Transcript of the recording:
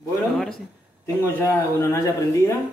Bueno, ahora sí. Tengo ya una naya prendida.